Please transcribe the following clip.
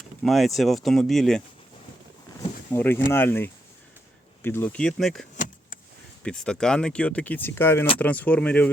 Мається в автомобілі оригінальний підлокітник, підстаканники отакі цікаві на трансформері.